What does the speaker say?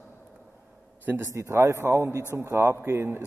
Sind es die drei Frauen, die zum Grab gehen?